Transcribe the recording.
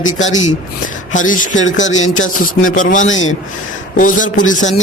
अधिकारी हरीश खेडकर यांच्या सूचनेप्रमाणे ओझर पोलिसांनी.